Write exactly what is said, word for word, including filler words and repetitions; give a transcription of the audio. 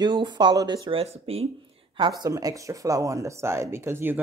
Do follow this recipe. Have some extra flour on the side because you're